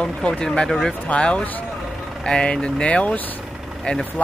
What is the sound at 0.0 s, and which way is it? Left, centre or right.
Speech, centre.